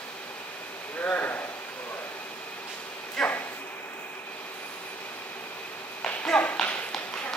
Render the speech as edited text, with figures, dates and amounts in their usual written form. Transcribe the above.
Good boy. Heel. Heel.